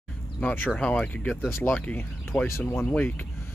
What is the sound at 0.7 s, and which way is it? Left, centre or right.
Speech, centre.